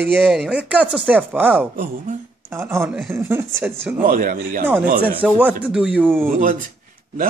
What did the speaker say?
Vieni? Ma che cazzo stai a fare? Oh, ma No, no, nel senso no. Modera americano. No, nel Modera. senso, what do you What? No.